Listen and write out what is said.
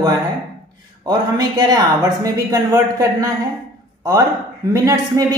हुआ है और हमें कह रहे हैं आवर्स में भी कन्वर्ट करना है और मिनट्स में भी।